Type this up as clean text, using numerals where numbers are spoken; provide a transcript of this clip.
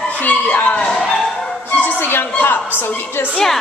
He's just a young pup, so he just